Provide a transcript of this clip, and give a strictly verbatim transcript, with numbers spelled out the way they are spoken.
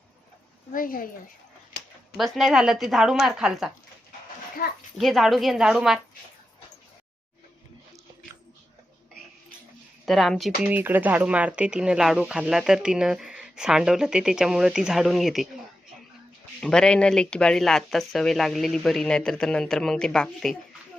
बस नाही झालं, ते झाडू मार खालचा. घे झाडू, घे न झाडू मार. तर आमची पिवी इकडं झाडू मारते. तिनं लाडू खाल्ला तर तिनं सांडवलं ते, त्याच्यामुळं ती झाडून घेते. बरं आहे ना, लेकी बाळीला आत्ताच सवय लागलेली बरी, नाही तर तर नंतर मग ते बागते.